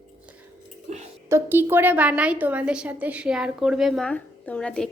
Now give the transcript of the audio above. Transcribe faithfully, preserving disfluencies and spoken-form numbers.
তো কি করে বানাই তোমাদের সাথে শেয়ার করবে মা, তোমরা দেখে।